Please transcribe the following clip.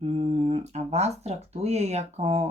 A Was traktuje jako